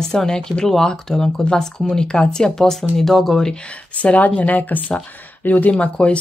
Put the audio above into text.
Neki vrlo aktuelan kod vas, komunikacija, poslovni dogovori, saradnja neka sa ljudima koji